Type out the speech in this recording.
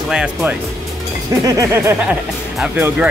Last place. I feel great.